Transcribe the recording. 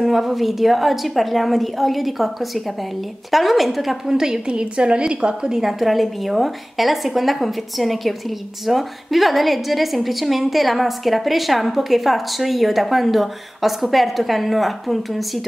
Nuovo video, oggi parliamo di olio di cocco sui capelli. Dal momento che appunto io utilizzo l'olio di cocco di Naturale Bio, è la seconda confezione che utilizzo, vi vado a leggere semplicemente la maschera pre-shampoo che faccio io da quando ho scoperto che hanno appunto un sito.